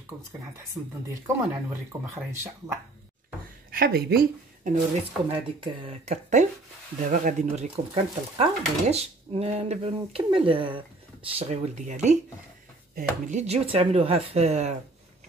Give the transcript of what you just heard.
تكون عند حسن الظن ديالكم، وأنا نوريكم أخرى ان شاء الله. حبايبي أنا وريتكم هذيك كطيب، دابا غادي نوريكم كنطلقها باش نكمل الشغيول ديالي. ملي تجيو تعملوها في.